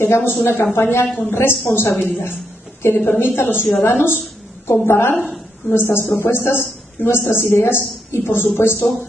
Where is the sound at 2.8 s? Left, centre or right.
Left.